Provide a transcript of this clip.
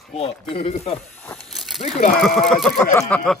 3, 2, 1. Décollage, décollage.